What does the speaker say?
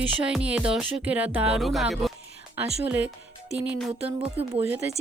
বিষয় নিয়ে দর্শকেরা দারুণ আগ্রহ। আসলে তিনি নতুন বউকে বোঝাতে।